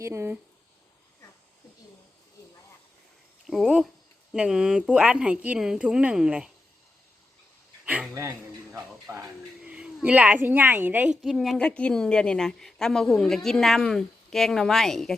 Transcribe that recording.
กิน โอ้ หนึ่งปูอัดให้กินถุงหนึ่งเลย บางแรงก็กินข้าวกับปลา อีหล่าสิใหญ่ได้กินหยังก็กินเดี๋ยวนี้นะ ตำบักหุ่งก็กินนำ แกงหน่อไม้ก็